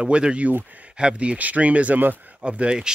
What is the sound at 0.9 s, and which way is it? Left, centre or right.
Speech, right.